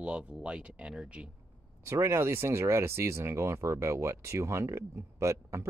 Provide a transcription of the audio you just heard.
Of light energy. So right now these things are out of season and going for about, what, 200? But I'm